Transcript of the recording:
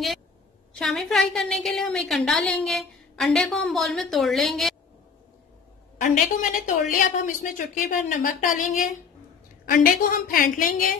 Shami fry करने के लिए हम एक अंडा लेंगे। अंडे को हम बॉल में तोड़ लेंगे। अंडे को मैंने तोड़ लिया। अब हम इसमें चुटकी भर नमक डालेंगे। अंडे को हम फेंट लेंगे।